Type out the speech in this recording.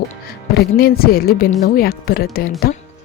ಪ್ರೆಗ್ನೆನ್ಸಿಯಲ್ಲಿ ಬೆನ್ನೋವು ಯಾಕೆ ಬರುತ್ತೆ ಅಂತ.